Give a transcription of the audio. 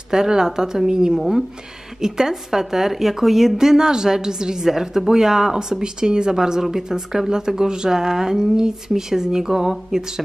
4 lata to minimum. I ten sweter jako jedyna rzecz z Reserved, bo ja osobiście nie za bardzo lubię ten sklep, dlatego że nic mi się z niego nie trzyma.